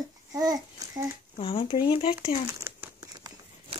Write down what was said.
Mama, bring it back down.